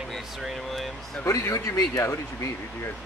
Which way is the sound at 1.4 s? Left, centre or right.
Left.